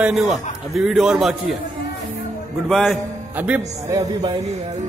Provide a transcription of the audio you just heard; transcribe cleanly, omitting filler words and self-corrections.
नहीं हुआ, अभी वीडियो और बाकी है। Good bye. अभी, अरे अभी बाय नहीं यार।